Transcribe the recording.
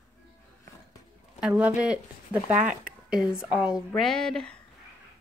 I love it. The back is all red.